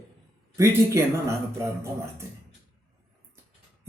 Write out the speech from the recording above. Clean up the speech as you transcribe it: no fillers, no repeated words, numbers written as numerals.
ಪೀಠಿಕೆಯನ್ನು ನಾನು ಪ್ರಾರಂಭ ಮಾಡ್ತೇನೆ.